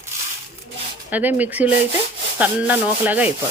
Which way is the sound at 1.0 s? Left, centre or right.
Centre.